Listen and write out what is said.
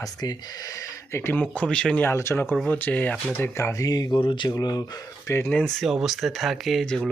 আজকে একটি মুখ্য বিষয় নিয়ে আলোচনা করব যে আপনাদের গাভী গরু যেগুলো প্রেগনেন্সি অবস্থায় থাকে, যেগুলো।